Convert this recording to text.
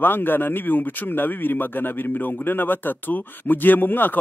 Bangana n'12,243, mu gihe mu mwaka.